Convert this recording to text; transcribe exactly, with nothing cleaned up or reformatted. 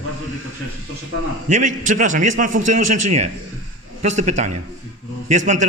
Bardzo by to ciężko. Proszę pana. Nie my, przepraszam, jest pan funkcjonariuszem czy nie? Proste pytanie. Jest pan teraz.